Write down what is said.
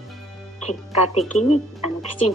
結果的にきちん。